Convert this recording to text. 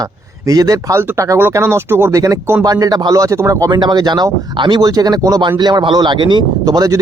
নিজেদের ফালতু টাকাগুলো কেন নষ্ট করবে? এখানে কোন বান্ডেলটা ভালো আছে তোমরা কমেন্ট আমাকে জানাও। আমি বলছি এখানে কোনো বান্ডেলই আমার ভালো লাগেনি। তোমাদের যদি